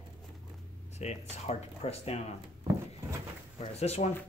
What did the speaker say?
See, it's hard to press down on. Whereas this one,